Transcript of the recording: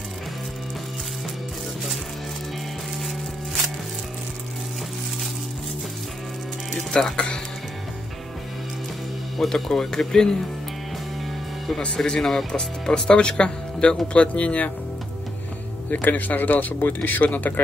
Итак, вот такое вот крепление. Тут у нас резиновая проставочка для уплотнения. Я, конечно, ожидал, что будет еще одна такая.